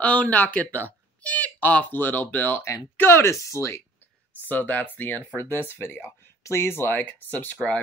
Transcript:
Oh, knock it the beep off, little Bill, and go to sleep. So that's the end for this video. Please like, subscribe.